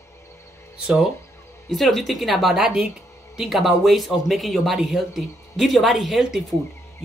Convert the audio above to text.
So, instead of you thinking about that dick, think about ways of making your body healthy. Give your body healthy food.